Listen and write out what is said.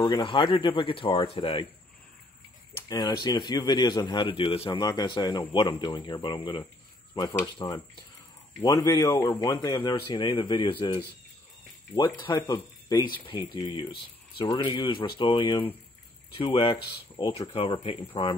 We're going to hydrodip a guitar today, and I've seen a few videos on how to do this. I'm not going to say I know what I'm doing here, but I'm going to, it's my first time. One video or one thing I've never seen in any of the videos is, what type of base paint do you use? So we're going to use Rust-Oleum 2X Ultra Cover Paint and Primer.